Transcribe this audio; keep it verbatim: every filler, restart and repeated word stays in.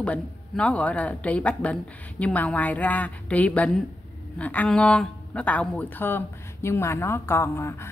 Bệnh, nó gọi là trị bách bệnh. Nhưng mà ngoài ra trị bệnh, ăn ngon, nó tạo mùi thơm, nhưng mà nó còn.